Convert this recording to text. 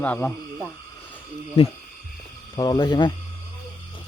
อัดเนาะ จ้ะ นี่ถอดออกเลยใช่ไหม